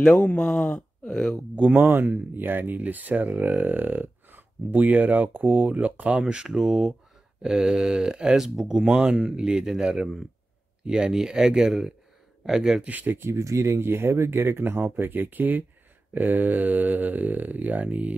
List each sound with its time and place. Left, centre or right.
0.0 s speech: left
1.5 s speech: right
1.8 s speech: right
6.2 s speech: centre
12.8 s speech: right
13.2 s speech: right
14.4 s speech: right